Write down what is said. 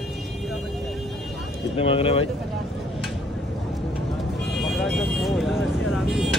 कितने मांग रहे हैं भाई?